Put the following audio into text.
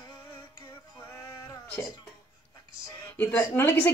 Shit. Y no le quise